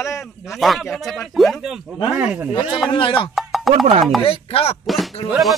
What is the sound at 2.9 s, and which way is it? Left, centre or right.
Speech, left.